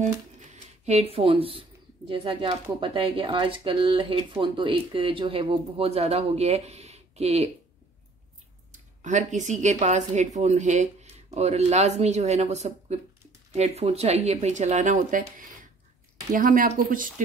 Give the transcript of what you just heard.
Headphones, जैसा कि आपको पता है कि आजकल हेडफोन तो एक जो है वो बहुत ज़्यादा हो गया है कि हर किसी के पास हेडफोन है और लाजमी जो है ना वो सब हेडफोन चाहिए भाई, चलाना होता है। यहाँ मैं आपको कुछ।